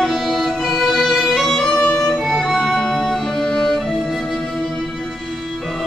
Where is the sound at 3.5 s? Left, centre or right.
Centre.